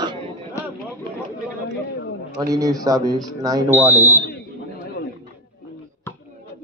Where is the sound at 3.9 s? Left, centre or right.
Centre.